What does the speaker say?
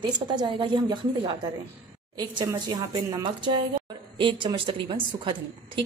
तेज़पत्ता जाएगा, ये हम यखनी तैयार कर रहे हैं। 1 चम्मच यहाँ पे नमक जाएगा और 1 चम्मच तकरीबन सूखा धनिया, ठीक।